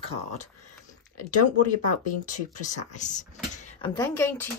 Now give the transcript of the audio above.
card. Don't worry about being too precise. I'm then going to